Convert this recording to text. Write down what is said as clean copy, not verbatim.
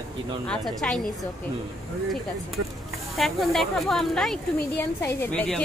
আচ্ছা, চাইনিজ, ওকে, ঠিক আছে। তো এখন দেখাবো আমরা একটু মিডিয়াম সাইজের ব্যাগ।